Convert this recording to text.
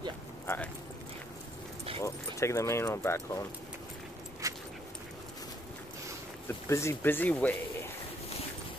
Yeah. Alright. Well, we're taking the main road back home. The busy, busy way.